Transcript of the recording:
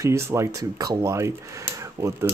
Piece like to collide with the